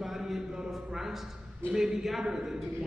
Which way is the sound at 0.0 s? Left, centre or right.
Centre.